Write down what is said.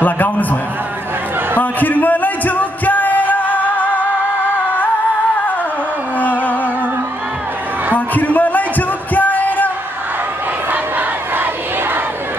ल गाउनुहोस् भयो। आखिर मलाई झुक्क्याएर, आखिर मलाई झुक्क्याएर।